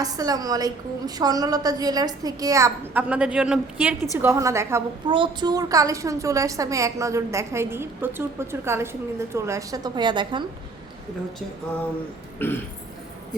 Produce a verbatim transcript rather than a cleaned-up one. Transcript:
আসসালামু আলাইকুম, স্বর্ণলতা জুয়েলার্স থেকে আপনাদের জন্য বিয়ের কিছু গহনা দেখাবো। প্রচুর কালেকশন চলে আসছে, আমি এক নজর দেখাই দিই। প্রচুর প্রচুর কালেকশন কিন্তু চলে আসছে। তো ভাইয়া দেখান। এটা হচ্ছে।